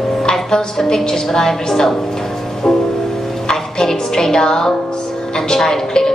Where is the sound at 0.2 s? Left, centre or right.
Left.